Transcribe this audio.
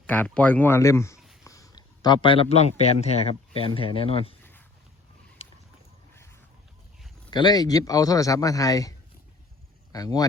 กาดปล่อยงัวเล่ม ต่อไปรับรองแปลนแท้ครับ แปลนแท้แน่นอน ก็เลยหยิบเอาโทรศัพท์มาถ่ายงัว